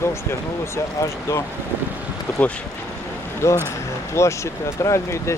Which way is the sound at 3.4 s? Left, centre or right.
Left.